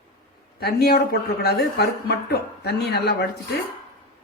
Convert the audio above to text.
தண்ணியோடு போட்டுறக்கூடாது, பருப்பு மட்டும் தண்ணியை நல்லா வடிச்சிட்டு.